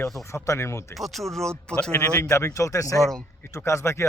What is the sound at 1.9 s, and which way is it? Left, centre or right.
Speech, left.